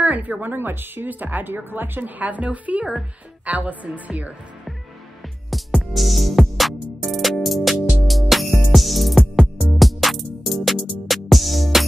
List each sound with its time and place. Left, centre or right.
0.0 s a woman's voice: right
5.5 s music: centre